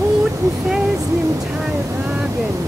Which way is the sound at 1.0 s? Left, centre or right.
Right.